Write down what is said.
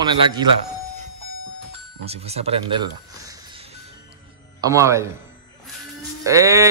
Ponerla aquí como si fuese a prenderla. Vamos a ver.